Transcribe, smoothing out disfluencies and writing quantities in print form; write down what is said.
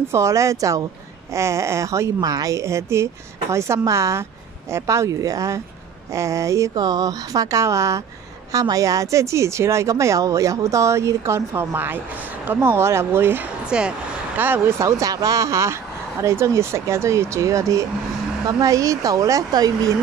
貨咧就可以買啲海參啊、鮑魚啊、呢個花膠啊、蝦米啊，即係諸如此類。咁啊有好多呢啲乾貨買，咁啊我又會即係梗係會搜集啦嚇。我哋中意食嘅，中意煮嗰啲。咁啊依度咧對面。